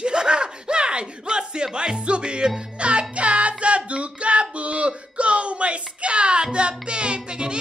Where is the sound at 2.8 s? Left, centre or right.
Right.